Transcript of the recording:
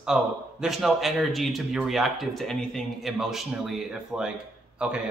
Oh, there's no energy to be reactive to anything emotionally if like, okay,